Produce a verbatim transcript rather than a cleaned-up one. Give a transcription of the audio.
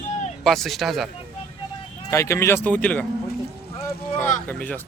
पासष्ट हजार. काही कमी जास्त होतील का? हा, कमी जास्त.